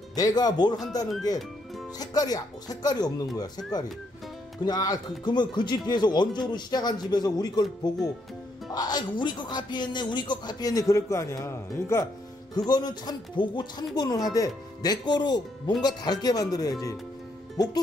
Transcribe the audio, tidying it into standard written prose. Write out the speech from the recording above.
내가 뭘 한다는 게 색깔이 없는 거야. 색깔이. 그냥 그러면 그 집 비해서 원조로 시작한 집에서 우리 걸 보고 아, 우리 거 카피했네, 우리 거 카피했네 그럴 거 아니야. 그러니까 그거는 참 보고 참고는 하되 내 거로 뭔가 다르게 만들어야지. 목도.